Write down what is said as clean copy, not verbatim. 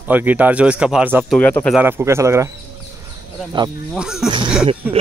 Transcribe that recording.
और गिटार जो इसका बाहर जब्त हो गया। तो फैजान आपको कैसा लग रहा है? आप?